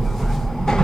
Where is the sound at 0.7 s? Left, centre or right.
Left.